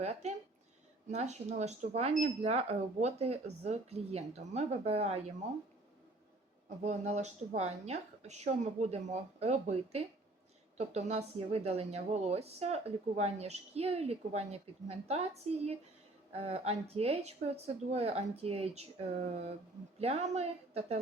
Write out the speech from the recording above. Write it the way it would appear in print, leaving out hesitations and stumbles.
Вибрати наші налаштування для роботи з клієнтом. Ми вибираємо в налаштуваннях, що ми будемо робити. Тобто в нас є видалення волосся, лікування шкіри, лікування пігментації, anti-age процедури, anti-age плями та.